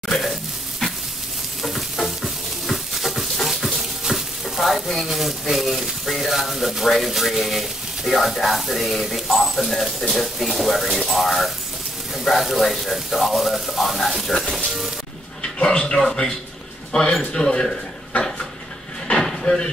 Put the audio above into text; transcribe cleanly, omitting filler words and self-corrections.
Pride means the freedom, the bravery, the audacity, the awesomeness to just be whoever you are. Congratulations to all of us on that journey. Close the door, please. Oh, yeah, it's still here. There it is.